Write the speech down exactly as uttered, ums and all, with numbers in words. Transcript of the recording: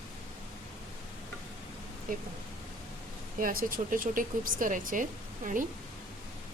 हे पहा, हे असे छोटे छोटे क्यूब्स करायचे आहेत आणि.